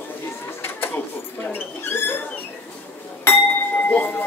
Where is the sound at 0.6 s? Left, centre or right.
Left.